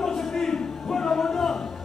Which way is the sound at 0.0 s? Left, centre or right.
Centre.